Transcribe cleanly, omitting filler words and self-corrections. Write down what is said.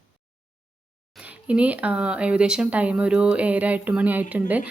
ഇനി ഏകദേശം ടൈം ഒരു 7:30-8 മണി ആയിട്ടുണ്ട്.